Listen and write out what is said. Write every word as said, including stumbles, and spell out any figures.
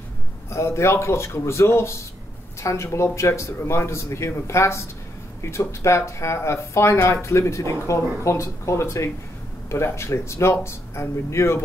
Uh, the archaeological resource, tangible objects that remind us of the human past. He talked about how uh, finite, limited in quality, but actually it's not, and renewable.